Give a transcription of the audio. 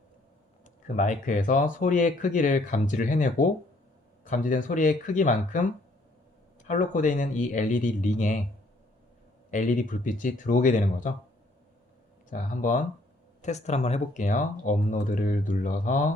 그 마이크에서 소리의 크기를 감지를 해내고 감지된 소리의 크기만큼 할로코드에 있는 이 LED 링에 LED 불빛이 들어오게 되는 거죠. 자, 한번 테스트를 한번 해볼게요. 업로드를 눌러서.